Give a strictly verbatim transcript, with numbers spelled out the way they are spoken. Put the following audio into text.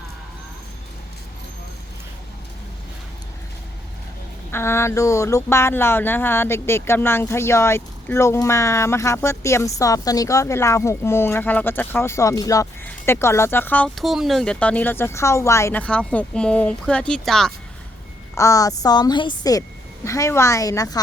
อ่าดูลูกบ้านเรานะคะ เด็กๆกำลังทยอยลงมานะคะ เพื่อเตรียมซ้อมตอนนี้ก็เวลาหกโมงนะคะ เราก็จะเข้าซ้อมอีกรอบ แต่ก่อนเราจะเข้าทุ่มหนึ่งเดี๋ยวตอนนี้เราจะเข้าไวนะคะหกโมงเพื่อที่จะ เอ่อซ้อมให้เสร็จให้ไวนะคะ